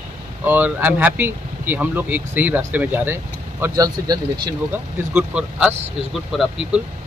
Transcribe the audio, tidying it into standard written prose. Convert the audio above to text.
और I am happy कि हम लोग एक सही रास्ते में जा रहे हैं और जल्द से जल्द इलेक्शन होगा। It is good for us, is good for our people.